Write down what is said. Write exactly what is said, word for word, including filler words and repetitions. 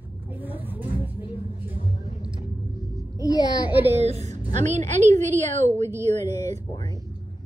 Like the most boringest video on the channel ever. Yeah, it is. I mean, any video with you in it is boring.